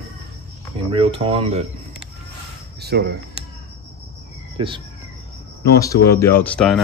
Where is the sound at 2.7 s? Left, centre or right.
Right.